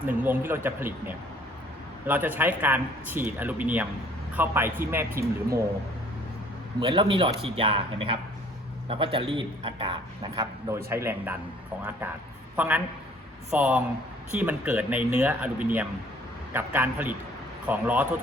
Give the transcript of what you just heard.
หนึ่งวงที่เราจะผลิตเนี่ย เราจะใช้การฉีดอลูมิเนียมเข้าไปที่แม่พิมพ์หรือโม เหมือนเรามีหลอดฉีดยาเห็นไหมครับ เราก็จะรีดอากาศนะครับ โดยใช้แรงดันของอากาศ เพราะงั้นฟองที่มันเกิดในเนื้ออลูมิเนียม กับการผลิตของล้อทั่ว